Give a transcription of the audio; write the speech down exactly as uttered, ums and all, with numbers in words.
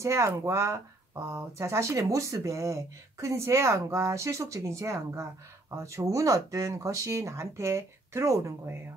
제한과 어, 자, 자신의 모습에 큰 제한과 실속적인 제한과 어, 좋은 어떤 것이 나한테 들어오는 거예요.